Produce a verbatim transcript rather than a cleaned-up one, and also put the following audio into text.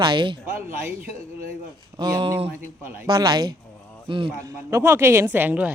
ไหล ปลาไหลเยอะเลยว่า อ๋อ เอียนนี่หมายถึงปลาไหล ปลาไหล อืม บ้านมัน หลวงพ่อเคยเห็นแสงด้วย